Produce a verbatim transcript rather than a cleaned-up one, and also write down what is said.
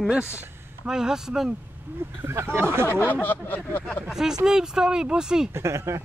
Miss? My husband. Say slave story, Bussy.